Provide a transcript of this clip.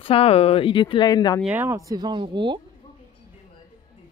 Ça, il était l'année dernière, c'est 20 €.